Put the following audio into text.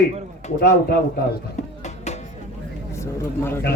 उठा, उठा, उठा, उठा.